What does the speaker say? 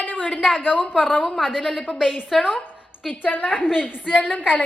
വീടിന്റെ അകവും പുറവും അതിലെല്ലാം ഇപ്പൊ ബേസണും കിച്ചണിലെ മിക്സിയെല്ലാം.